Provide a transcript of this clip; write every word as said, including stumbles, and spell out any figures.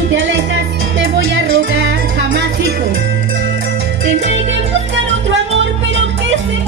Te alejas, te voy a rogar, jamás, hijo. Tendré que buscar otro amor, pero que se